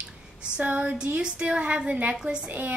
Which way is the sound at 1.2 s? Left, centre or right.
Right.